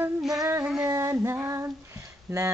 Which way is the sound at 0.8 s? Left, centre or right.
Right.